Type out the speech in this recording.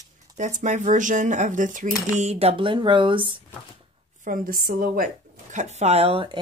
That's my version of the 3D Dublin Rose from the Silhouette cut file.